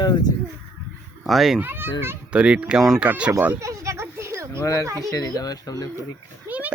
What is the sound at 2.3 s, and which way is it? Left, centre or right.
Speech, centre.